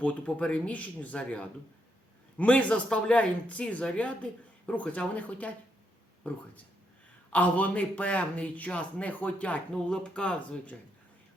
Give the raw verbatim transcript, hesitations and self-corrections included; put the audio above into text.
По переміщенню заряду ми заставляємо ці заряди рухатися, а вони хочуть рухатися. А вони певний час не хотять, ну, в лапках, звичайно.